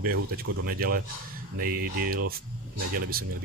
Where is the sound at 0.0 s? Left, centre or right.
Right.